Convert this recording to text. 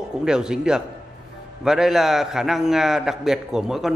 Cũng đều dính được. Và đây là khả năng đặc biệt của mỗi con.